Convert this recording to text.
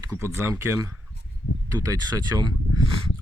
Pod zamkiem, tutaj trzecią.